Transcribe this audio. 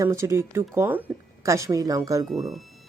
চামচের একটু কম কাশ্মীরি লঙ্কার গুঁড়ো।